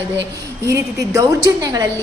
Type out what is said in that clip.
ಇದೆ. ಈ ರೀತಿ ದೌರ್ಜನ್ಯಗಳಲ್ಲಿ.